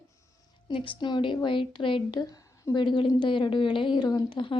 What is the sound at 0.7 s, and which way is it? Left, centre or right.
A woman's voice, left.